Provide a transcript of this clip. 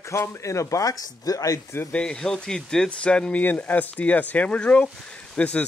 Come in a box. Hilti did send me an SDS hammer drill. This is